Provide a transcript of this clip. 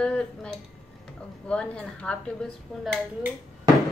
मैं 1.5 table spoon डाल रही हूँ।